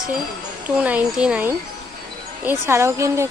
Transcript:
299। এছাড়াও কিন্তু।